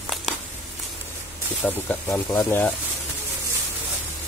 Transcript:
Kita buka pelan-pelan ya.